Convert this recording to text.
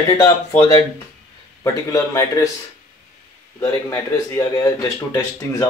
Set it up for that particular mattress. उधर एक mattress दिया गया है just to test things.